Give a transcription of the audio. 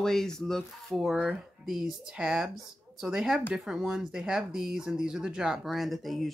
Always look for these tabs. So they have different ones. They have these, and these are the Jot brand that they